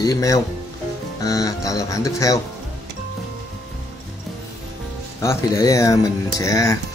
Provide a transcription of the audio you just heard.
Email, tạo tài khoản tiếp theo. Đó thì để mình sẽ.